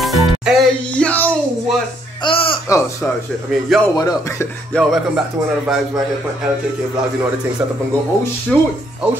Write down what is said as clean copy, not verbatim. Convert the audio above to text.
Hey yo, what up? Oh, sorry, shit. I mean, yo, what up? Yo, welcome back to another vibes right here from LKK Vlogs. You know the thing set up and go. Oh shoot! Oh.